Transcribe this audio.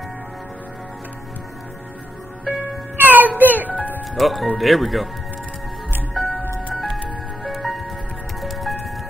Uh-oh, there we go.